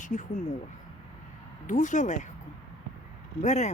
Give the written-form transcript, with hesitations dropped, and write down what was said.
Умовах. Дуже легко. Беремо.